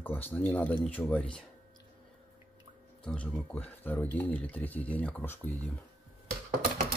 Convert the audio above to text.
Классно, не надо ничего варить. Тоже мы второй день или третий день окрошку едим.